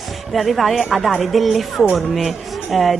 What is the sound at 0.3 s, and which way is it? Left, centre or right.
Speech, centre.